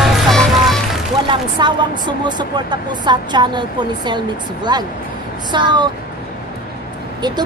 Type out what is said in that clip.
Sa mga walang sawang sumusuporta po sa channel po ni Cel Mix Vlog. So, ito